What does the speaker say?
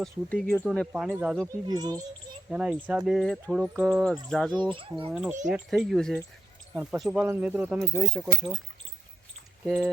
છૂટી ગયું હતું ને પાણી ઝાઝો પી ગયું હતું, એના હિસાબે થોડોક ઝાઝો એનું પેટ થઈ ગયું છે. અને પશુપાલન મિત્રો, તમે જોઈ શકો છો કે.